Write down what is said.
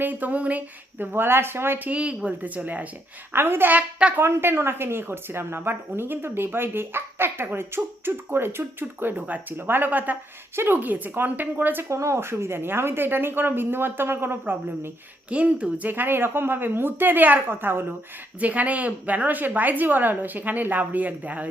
নেই, তমুক নেই, কিন্তু বলার সময় ঠিক বলতে চলে আসে। আমি কিন্তু একটা কন্টেন্ট ওনাকে নিয়ে করছিলাম না, বাট উনি কিন্তু day by day একটা একটা করে ছুট ছুট করে ছুট ছুট করে ঢোকাচ্ছিল। ভালো কথা, সে ঢুকিয়েছে, কন্টেন্ট করেছে, কোনো অসুবিধা নেই। আমি তো এটা নিয়ে কোনো বিন্দুমাত্র আমার কোনো প্রবলেম নেই। কিন্তু যেখানে এরকমভাবে মুতে দেওয়ার কথা হলো, যেখানে বেনারসের বাইজি বলা হলো, সেখানে লাভ রিয়াক্ট দেওয়া হয়েছে।